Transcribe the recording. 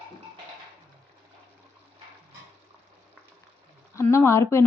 అన్నం ఆరిపోయిన.